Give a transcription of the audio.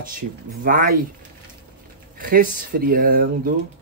Vai resfriando.